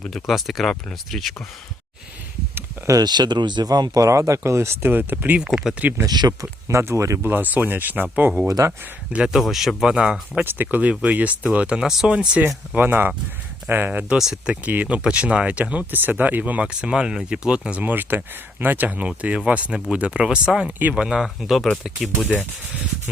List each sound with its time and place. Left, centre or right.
0.0 s speech: centre
2.8 s speech: right
5.4 s speech: centre
6.1 s speech: right
6.7 s speech: right
7.2 s speech: right
8.4 s speech: right
9.2 s speech: centre
10.4 s speech: right
14.1 s speech: centre